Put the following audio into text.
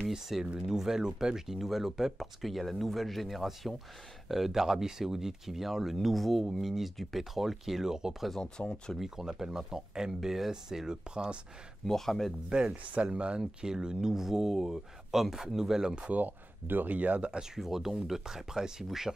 C'est le nouvel OPEP. Je dis nouvel OPEP parce qu'il y a la nouvelle génération d'Arabie Saoudite qui vient, le nouveau ministre du pétrole qui est le représentant de celui qu'on appelle maintenant MBS, c'est le prince Mohammed Ben Salman qui est le nouvel homme fort de Riyad, à suivre donc de très près si vous cherchez.